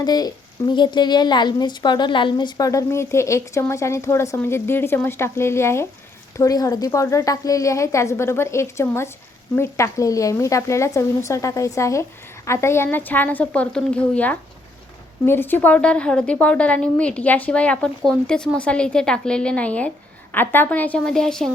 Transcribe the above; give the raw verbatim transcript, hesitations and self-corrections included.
मी घेतलेली आहे लाल मिर्च पावडर. लाल मिर्च पावडर मी इथे एक चमच आणि थोडंसं म्हणजे दीड चमच टाकलेली आहे. थोडी हळदी पावडर टाकलेली आहे, त्याचबरोबर एक चम्मच मीठ टाकलेली आहे. मीठ आपल्याला चवीनुसार टाकायचं आहे. आता यांना छान असं परतून घेऊया. मिरची पावडर, हळदी पावडर आणि मीठ याशिवाय आपण कोणतेच मसाले इथे टाकलेले नाही आहेत. आता आपण याच्यामध्ये ह्या शेंग.